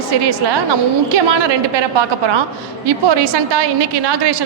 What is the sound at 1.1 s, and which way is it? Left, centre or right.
A woman's voice, right.